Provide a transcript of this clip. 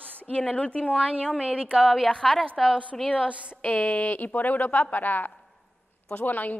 Y en el último año me he dedicado a viajar a Estados Unidos y por Europa para, pues bueno,